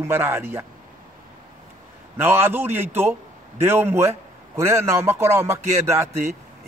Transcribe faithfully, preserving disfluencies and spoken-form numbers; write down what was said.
Mararia. Nao athuri aitũ, ndĩ ũmwe, kũrĩ nao makoragwo makĩenda atĩ.